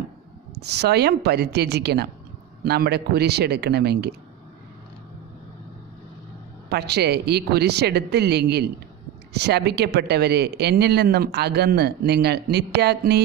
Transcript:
സ്വയം പരിത്യജിക്കണം നമ്മുടെ കുരിശെടുക്കണമെങ്കിൽ. പക്ഷേ ഈ കുരിശെടുത്തില്ലെങ്കിൽ ശപിക്കപ്പെട്ടവരെ എന്നിൽ നിന്നും അകന്ന് നിങ്ങൾ നിത്യാഗ്നി.